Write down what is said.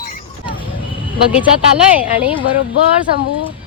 बगीचात आलोय आणि बरोबर शंभू.